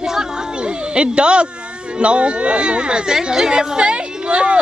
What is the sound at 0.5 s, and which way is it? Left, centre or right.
A woman's voice, right.